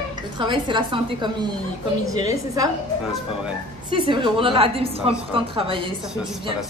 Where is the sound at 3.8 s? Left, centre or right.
Centre.